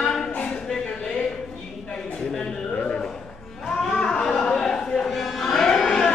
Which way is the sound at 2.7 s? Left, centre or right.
Left.